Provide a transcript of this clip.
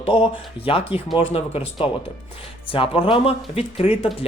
Того, як їх можна використовувати. Ця програма відкрита для.